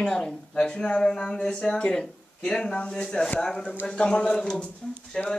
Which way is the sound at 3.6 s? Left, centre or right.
Left.